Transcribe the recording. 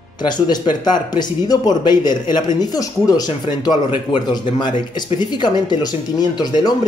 Tras su despertar, presidido por Vader, el aprendiz oscuro se enfrentó a los recuerdos de Marek, específicamente los sentimientos del hombre.